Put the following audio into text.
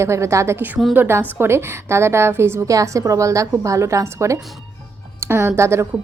দেখো একটা দাদা কি সুন্দর ডান্স করে, দাদাটা ফেসবুকে আসে, প্রবাল দা খুব ভালো ডান্স করে, দাদারা খুব।